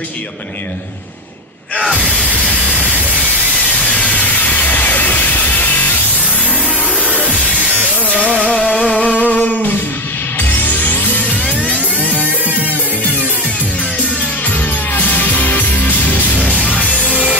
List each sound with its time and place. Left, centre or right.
2.2 s steam: right
3.5 s a sound: left
4.1 s music: left
7.2 s music: right
9.0 s music: left
12.0 s music: right
15.0 s music: left
16.7 s music: left
17.1 s music: right